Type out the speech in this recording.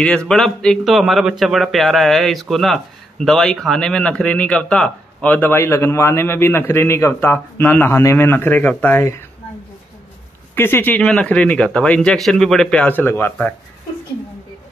Serious बड़ा, एक तो हमारा बच्चा बड़ा प्यारा है, इसको ना दवाई खाने में नखरे नहीं करता और दवाई लगवाने में भी नखरे नहीं करता, ना नहाने में नखरे करता है, किसी चीज में नखरे नहीं करता भाई। इंजेक्शन भी बड़े प्यार से लगवाता है।